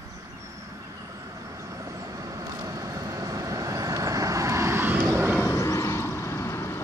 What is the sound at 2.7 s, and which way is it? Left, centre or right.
Vehicle, right.